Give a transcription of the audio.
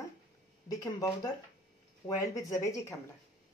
بيكنج باودر، وعلبة زبادي كاملة.